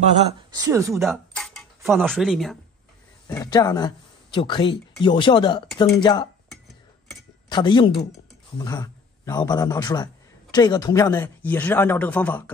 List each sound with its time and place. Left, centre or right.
0.3 s speech: centre
1.0 s speech: centre
3.3 s speech: centre
7.4 s a man's voice: centre